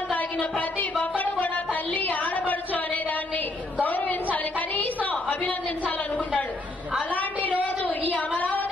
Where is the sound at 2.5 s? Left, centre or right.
Left.